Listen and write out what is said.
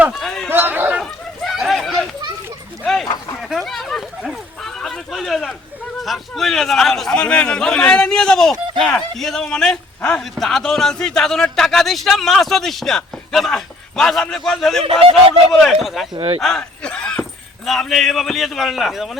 এই, আপনি কই লিয়ে যান? কই লিয়ে যান? আমার মেয়েটা কই লিয়ে তোর মায়েরা নিয়ে যাবো। হ্যাঁ। নিয়ে যাবো মানে? হ্যাঁ। তুই দাদন আনছিস, দাদনের টাকা দিস না, মাছও দিস না। মাছ আপনি কোন ধরে মাছ না উঠলে বলে? হ্যাঁ? না, আপনি এভাবে নিয়ে যেতে পারেন না। নিয়ে যাবো মানে?